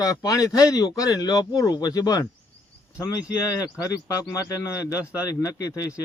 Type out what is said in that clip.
પાણી થઈ રહ્યું કરીને લ્યો પૂરું, પછી બંધ. સમસ્યા એ ખરીફ પાક માટેનો 10 તારીખ નક્કી થઈ છે.